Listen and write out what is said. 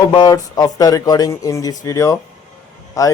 Birds after recording in this video. I